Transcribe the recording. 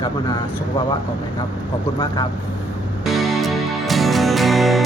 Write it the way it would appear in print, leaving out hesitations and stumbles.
การพัฒนาสุขภาวะต่อไปครับ ขอบคุณมากครับ